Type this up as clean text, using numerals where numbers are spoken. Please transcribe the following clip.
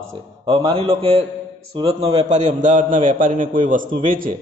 હવે માની લો કે સુરતનો વેપારી અમદાવાદના વેપારીને કોઈ વસ્તુ વેચે.